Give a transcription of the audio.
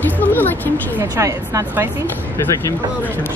Just a little bit like kimchi. Yeah, try it. It's not spicy? Tastes like kimchi. A little bit.